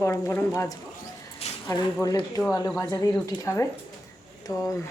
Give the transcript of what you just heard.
গরম গরম ভাজবো। আর ওই বললো একটু আলু ভাজা দিয়ে রুটি খাবে, তো।